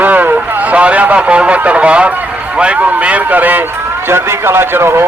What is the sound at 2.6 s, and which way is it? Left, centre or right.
A man's voice, centre.